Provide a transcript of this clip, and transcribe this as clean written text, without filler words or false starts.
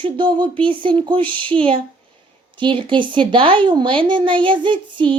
Чудову пісеньку ще. Тільки сідай у мене на язиці.